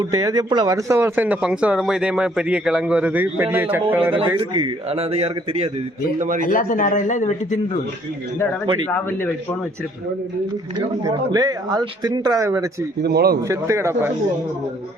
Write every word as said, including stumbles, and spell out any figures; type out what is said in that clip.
அது எப்பல வருஷம் வருஷம் இந்த ஃபங்க்ஷன் வரும்போது இதே மாதிரி பெரிய கிழங்கு வருது, பெரிய சக்கை வருது. இருக்கு, ஆனா அது யாருக்கும் தெரியாது. இப்ப இந்த மாதிரி அல்லாத நேரம் இல்ல, இதை வெட்டி தின்று இந்த அப்படி. ராவல்ல வைப்போம்னு வச்சிருப்பேன். லே, அது தின்றாத வரைச்சி. இது மிளகு. செத்து கிடப்ப.